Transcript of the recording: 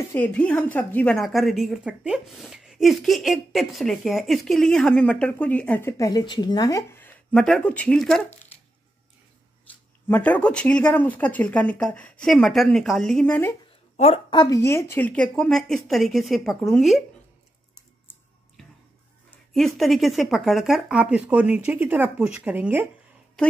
से भी हम सब्जी बनाकर रेडी कर सकते हैं। इसकी एक टिप्स लेके आए। इसके लिए हमें मटर को ऐसे पहले छीलना है। मटर को छीलकर हम उसका छिलका निकाल से मटर निकाल ली मैंने। और अब ये छिलके को मैं इस तरीके से पकड़ूंगी। इस तरीके से पकड़कर आप इसको नीचे की तरफ पुश करेंगे तो।